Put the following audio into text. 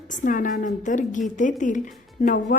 स्नानानंतर गीतेतील 9वा.